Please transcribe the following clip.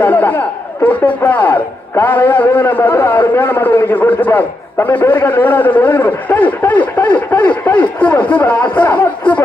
தொட்டுப்பார். காலையா வேணும் பார்த்து அருமையான மாடு இன்னைக்கு கொடுத்துப்பார். தம்பி பேருக்காட்டு ஏறாது. Tie tie tie tie tie super super super.